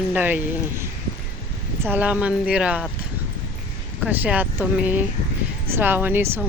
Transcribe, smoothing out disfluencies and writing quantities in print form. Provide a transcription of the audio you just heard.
मंडळी, चला मंदिरात. कसे आहात तुम्ही? श्रावणी.